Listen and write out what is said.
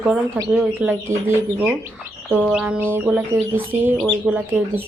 গরম থাকবে ওইগুলাকে দিয়ে দিব। তো আমি এগুলাকেও দিছি, ওইগুলাকেও দিছি।